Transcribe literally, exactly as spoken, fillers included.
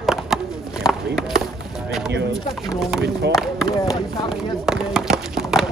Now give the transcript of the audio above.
Can't believe it. Been here, it's been talking. Yeah, he talked yesterday.